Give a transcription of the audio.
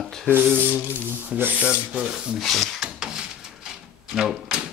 2, is that 7 foot? Let me see. Nope.